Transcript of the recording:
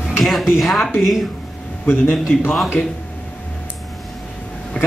Can't be happy with an empty pocket. I got